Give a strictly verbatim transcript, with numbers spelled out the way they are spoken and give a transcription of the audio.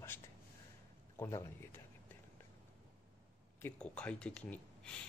まして、この中に入れてあげてるんだけど、結構快適に。